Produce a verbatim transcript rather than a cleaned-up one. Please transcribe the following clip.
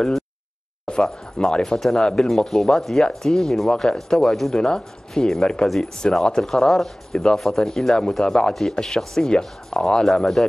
معرفتنا بالمطلوبات يأتي من واقع تواجدنا في مركز صناعة القرار، إضافة إلى متابعة الشخصية على مدار.